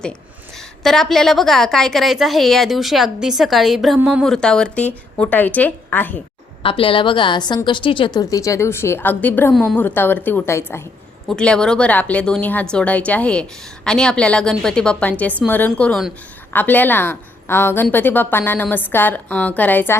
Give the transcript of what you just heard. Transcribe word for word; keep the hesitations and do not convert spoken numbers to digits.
तर आपल्याला बघा काय करायचं आहे, या दिवशी अगदी सकाळी ब्रह्ममुहूर्तावरती उठायचे आहे. आपल्याला बघा संकष्टी चतुर्थीच्या दिवशी अगदी ब्रह्ममुहूर्तावरती उठायचं आहे. उठल्याबरोबर आपले दोन्ही हात जोडायचे आहे आणि आपल्याला गणपती बाप्पांचे स्मरण करून आपल्याला गणपती बाप्पांना नमस्कार करायचा.